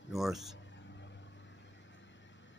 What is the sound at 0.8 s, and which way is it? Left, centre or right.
Vehicle, left.